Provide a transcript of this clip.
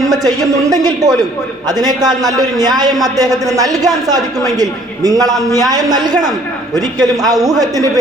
ചെയ്യുന്നുണ്ടെങ്കിൽ പോലും അതിനേക്കാൾ നല്ലൊരു ന്യായം അദ്ദേഹത്തിന് നൽകാൻ സാധിക്കുമെങ്കിൽ നിങ്ങൾ ആ ന്യായം നൽകണം. ഒരിക്കലും ആ ഊഹത്തിന്റെ